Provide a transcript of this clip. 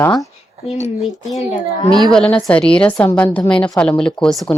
మేము విత్తి ఉండగా మీ వలన శరీర సంబంధమైన ఫలములు కోసుకుని.